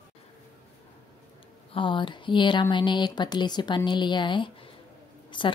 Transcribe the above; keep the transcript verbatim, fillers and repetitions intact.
और ये रहा मैंने एक पतली सी पन्नी लिया है। सर।